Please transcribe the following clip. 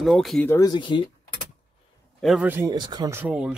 No key, there is a key. Everything is controlled.